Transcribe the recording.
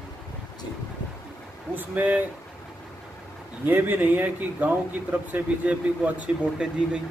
जी। उसमें ये भी नहीं है कि गांव की तरफ से बीजेपी को अच्छी वोटें दी गई।